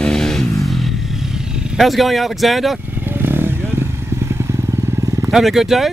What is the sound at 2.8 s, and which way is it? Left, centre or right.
Motorcycle, right.